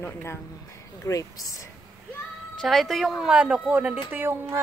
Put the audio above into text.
Ng grapes. Tsaka ito yung ano ko, nandito yung